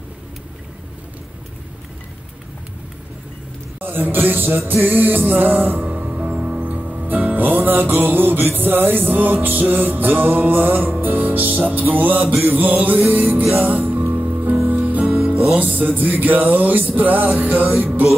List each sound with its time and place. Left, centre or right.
3.8 s music: right
5.9 s music: centre